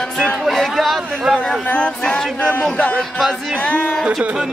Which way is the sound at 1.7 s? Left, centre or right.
Left.